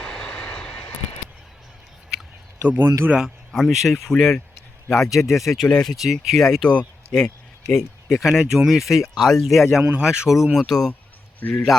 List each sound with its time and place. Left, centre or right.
0.0 s vehicle: centre
2.6 s speech: right
3.2 s speech: centre
8.2 s speech: centre
10.3 s speech: centre
11.3 s a man's voice: left